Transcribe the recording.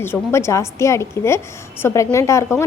ரொம்ப ஜாஸ்தியாக அடிக்குது. ஸோ ப்ரெக்னெண்ட்டாக இருக்கவங்க.